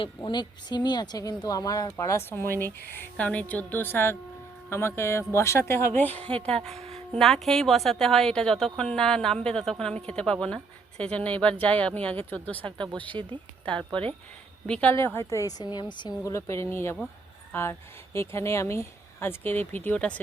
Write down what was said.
অনেক সিমই আছে, কিন্তু আমার আর পাড়ার সময় নেই, কারণ এই 14 শাক আমাকে বসাতে হবে, এটা না খেয়েই বসাতে হয়, এটা যতক্ষণ না নামবে ততক্ষণ আমি খেতে পাবো না। সেই জন্য এবার যাই, আমি আগে 14 শাকটা বসিয়ে দিই, তারপরে বিকালে হয়তো এসে নিয়ে আমি সিমগুলো পেরে নিয়ে যাব। আর এখানে আমি আজকের এই ভিডিওটা।